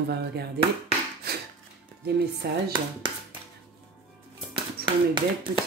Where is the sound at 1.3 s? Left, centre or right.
Right.